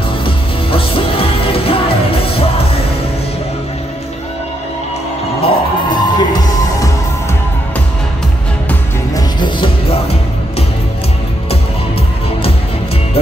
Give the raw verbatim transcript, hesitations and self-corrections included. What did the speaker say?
Verschwende keine Zeit. Morgen geht, die Nächte sind lang.